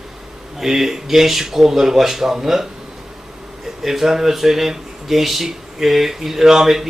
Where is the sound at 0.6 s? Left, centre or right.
Centre.